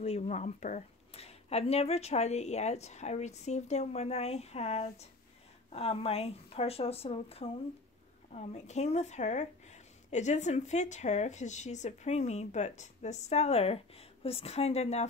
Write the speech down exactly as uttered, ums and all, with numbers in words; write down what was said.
Romper. I've never tried it yet. I received it when I had uh, my partial silicone. Um, it came with her. It doesn't fit her because she's a preemie, but the seller was kind enough.